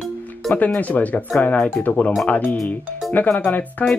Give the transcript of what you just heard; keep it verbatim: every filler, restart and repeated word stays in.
まあ、天然芝でしか使えないっていうところもあり、なかなかね、使い